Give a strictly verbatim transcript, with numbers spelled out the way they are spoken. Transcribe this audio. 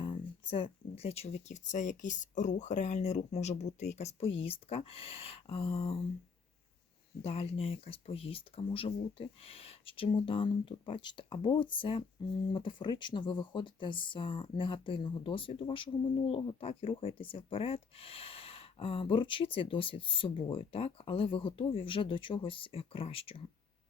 Це для чоловіків це якийсь рух, реальний рух, може бути якась поїздка, дальня якась поїздка може бути з чемоданом тут, бачите, або це метафорично ви виходите з негативного досвіду вашого минулого, так, і рухаєтеся вперед, беручи цей досвід з собою, так, але ви готові вже до чогось кращого.